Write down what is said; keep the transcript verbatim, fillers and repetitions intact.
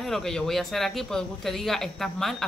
Lo que yo voy a hacer aquí, puede que usted diga, estás mal.